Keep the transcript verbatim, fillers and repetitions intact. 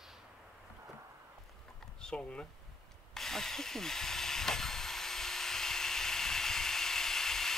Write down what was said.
Som, né? Acho que sim.